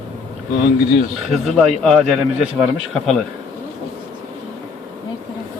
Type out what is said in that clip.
Bugün gidiyoruz. Kızılay Ağaca Müzesi varmış, kapalı.